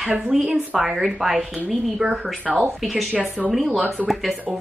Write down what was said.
Heavily inspired by Hailey Bieber herself because she has so many looks with this